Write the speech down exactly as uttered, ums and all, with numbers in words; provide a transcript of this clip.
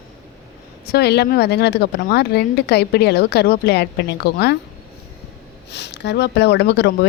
So எல்லாமே வதங்கினதுக்கப்புறமா ரெண்டு கைப்பிடி அளவு கருவேப்பிலை ஆட் பண்ணிக்கோங்க. கருவேப்பிலை உடம்புக்கு ரொம்பவே.